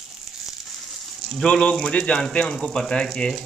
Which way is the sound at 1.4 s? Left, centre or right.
Left.